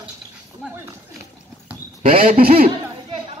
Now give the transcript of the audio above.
To shoot.